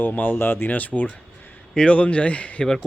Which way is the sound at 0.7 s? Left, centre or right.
Left.